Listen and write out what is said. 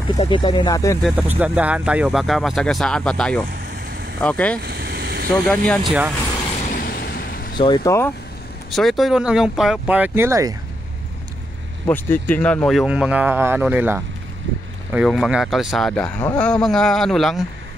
Kita-kita niyo natin, tapos dandahan tayo, baka masagasaan pa tayo. Okay? So ganyan siya. So ito yung park nila eh. Boss, tingnan mo yung mga ano nila, yung mga kalsada. Mga ano lang.